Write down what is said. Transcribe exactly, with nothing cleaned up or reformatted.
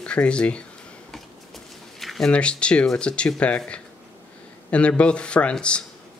Crazy. And there's two, it's a two pack. And they're both fronts.